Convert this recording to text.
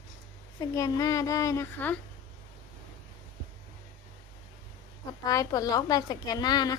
สแกนหน้าได้นะคะ ต่อไปปลดล็อกแบบสแกนหน้านะ